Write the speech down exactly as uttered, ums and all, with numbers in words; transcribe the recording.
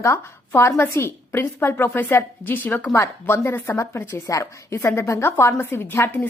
Pharmacy principal professor G Shivakumar వందన సమర్పణ చేశారు. ఈ సందర్భంగా ఫార్మసీ విద్యార్థిని.